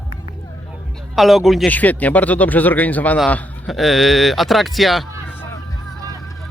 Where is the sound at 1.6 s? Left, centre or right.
Left.